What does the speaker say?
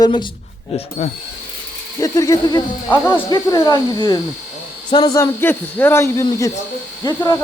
Vermek için. Dur. Heh. Getir getir getir. Arkadaş getir herhangi birini. Sana zahmet getir. Herhangi birini getir. Getir arkadaş.